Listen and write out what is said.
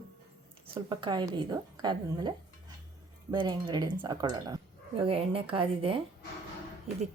ಸ್ವಲ್ಪ ಕಾಯಲಿ ಇದು. ಕಾದಾದ್ಮೇಲೆ ಬೇರೆ ಇಂಗ್ರೀಡಿಯೆಂಟ್ಸ್ ಹಾಕೊಳ್ಳೋಣ. ಇವಾಗ ಎಣ್ಣೆ ಕಾದಿದೆ. ಇದಕ್ಕೆ.